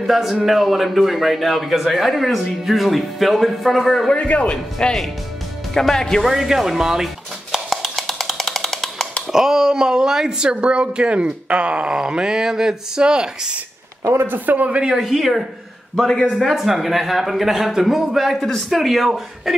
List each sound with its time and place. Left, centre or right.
0.0 s a man's voice: centre
4.1 s a man's voice: left
6.2 s speech: centre
7.7 s wood block: centre
9.3 s speech: centre
14.1 s a man's voice: right
15.0 s a man's voice: centre
16.5 s a man's voice: centre